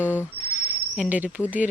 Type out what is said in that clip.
എന്റെ ഒരു പുതിയൊരു